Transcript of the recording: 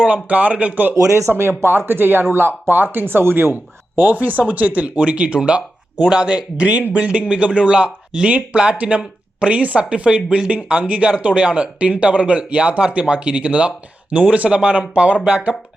കാറുകൾക്ക് ഒരേ സമയം പാർക്ക് ചെയ്യാനുള്ള പാർക്കിംഗ് സൗകര്യവും ഓഫീസ് സമുച്ചയത്തിൽ ഒരുക്കിയിട്ടുണ്ട്. കൂടാതെ green building മികവിനുള്ള LEED Platinum pre certified building അംഗീകാരത്തോടെയാണ് twin ടവറുകൾ യാഥാർത്ഥ്യമാക്കിയിരിക്കുന്നത്. 100% Power backup.